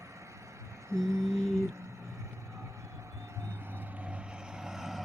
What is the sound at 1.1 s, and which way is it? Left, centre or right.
Lullaby, right.